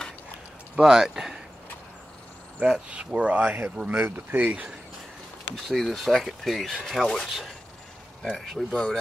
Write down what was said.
But that's where I have removed the piece. You see the second piece, how it's actually bowed.